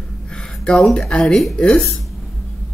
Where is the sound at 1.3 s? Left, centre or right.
Centre.